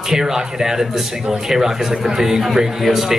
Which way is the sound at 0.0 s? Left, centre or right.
Centre.